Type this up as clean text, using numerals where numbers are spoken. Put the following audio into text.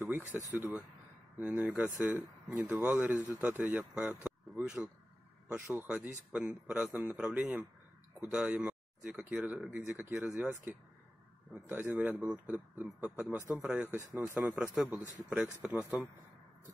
Выехать отсюда. Навигация не давала результаты, я вышел, пошел ходить по разным направлениям, куда я могу, где какие развязки. Вот один вариант был под мостом проехать, но он самый простой был, если проехать под мостом, то